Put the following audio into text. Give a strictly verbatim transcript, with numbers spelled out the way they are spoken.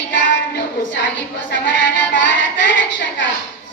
నువ్వు సాగిపో సమరాన భారత రక్షక.